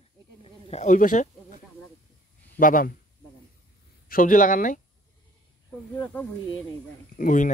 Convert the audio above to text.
ওই পাশে বাদাম। সবজি লাগান নাই? সবজি তো ভুইয়ে নেই। ভুই।